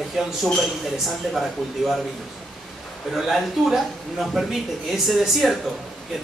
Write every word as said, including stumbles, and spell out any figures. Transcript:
Región súper interesante para cultivar vinos. Pero la altura nos permite que ese desierto, que